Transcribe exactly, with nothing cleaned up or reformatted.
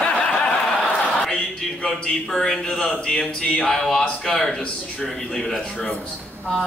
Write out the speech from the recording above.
Are you, do you go deeper into the D M T ayahuasca or just shroom, you leave it at shrooms? Uh,